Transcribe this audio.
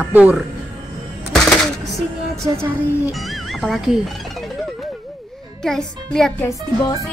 Dapur. Kesini aja cari. Apalagi? Guys, lihat guys, di bawah sini.